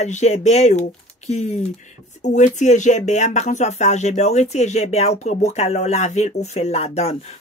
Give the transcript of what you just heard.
Jèbè yo ki ou retire jèbè a, m pa konn sa w ap fè a jèbè a, ou retire jèbè a, ou pran bokal la, ou lave l, ou fè l ladan l.